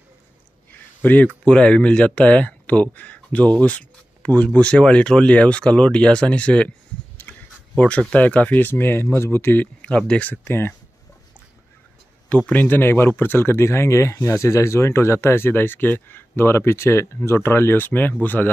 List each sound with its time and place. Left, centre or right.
1.0 s speech: left
7.3 s a sound: centre
7.7 s speech: centre
12.4 s speech: left